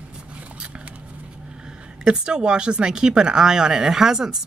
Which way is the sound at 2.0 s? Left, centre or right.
Centre.